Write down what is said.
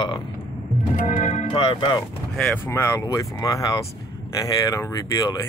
Probably about half a mile away from my house, and had them rebuild a